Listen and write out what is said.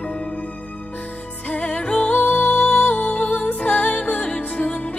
새로운 삶을 준비.